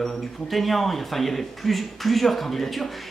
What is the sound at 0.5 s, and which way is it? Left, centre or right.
A man's voice, centre.